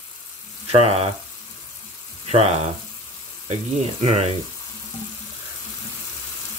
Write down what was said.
Try, try again, right?